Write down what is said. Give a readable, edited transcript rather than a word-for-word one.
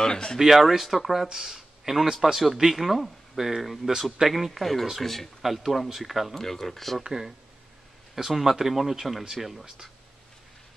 The Aristocrats en un espacio digno de su técnica y de su altura musical, ¿no? Yo creo que sí. Creo que es un matrimonio hecho en el cielo esto.